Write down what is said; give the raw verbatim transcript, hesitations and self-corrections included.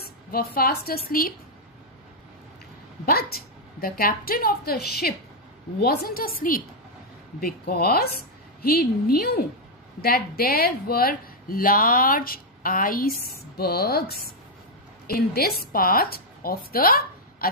Were fast asleep. But the captain of the ship wasn't asleep because he knew that there were large icebergs in this part of the